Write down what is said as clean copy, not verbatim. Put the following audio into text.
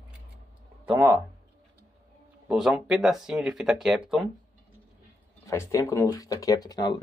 Então, ó, vou usar um pedacinho de fita Kapton. Faz tempo que eu não uso fita Kapton aqui